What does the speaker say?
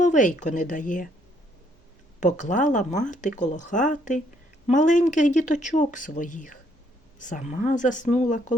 Соловейко не дає. Поклала мати коло хати маленьких діточок своїх. Сама заснула коло.